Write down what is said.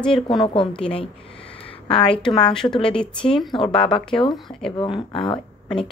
কাজের কোনো কমতি নেই। আর একটু মাংস তুলে দিচ্ছি ওর বাবাকেও এবং মানে।